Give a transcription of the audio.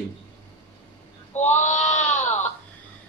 Wow.